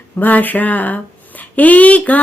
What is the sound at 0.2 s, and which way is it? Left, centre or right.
Speech, left.